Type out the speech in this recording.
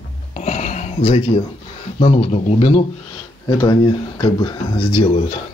Зайти на нужную глубину, это они как бы сделают.